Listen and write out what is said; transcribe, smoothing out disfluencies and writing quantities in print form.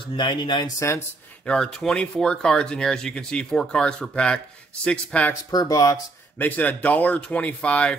$4.99. There are 24 cards in here. As you can see, 4 cards per pack, 6 packs per box. Makes it $1.25.